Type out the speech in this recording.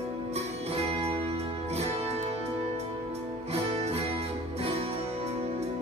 (no speech)